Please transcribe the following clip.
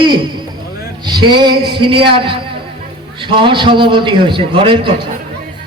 সে senior সহসভাপতি হয়েছে, ঘরের কথা।